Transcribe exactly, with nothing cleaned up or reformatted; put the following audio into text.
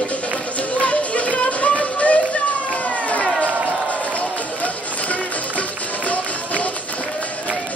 Let's give it up for Bruiser!